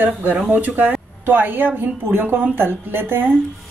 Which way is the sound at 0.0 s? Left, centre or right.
Right.